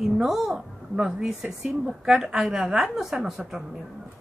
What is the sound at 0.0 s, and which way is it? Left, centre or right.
A woman's voice, centre.